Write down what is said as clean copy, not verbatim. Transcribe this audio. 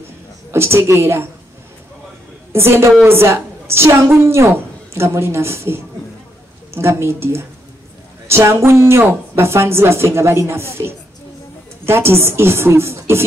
Okitegeera? Nze ndowooza kyangu nnyo nga muli naffe nga media, kyangu nnyo bafanzi baffe nga bali naffe. That is if.